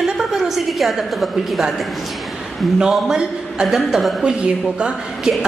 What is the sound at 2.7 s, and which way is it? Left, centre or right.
A man's voice, centre.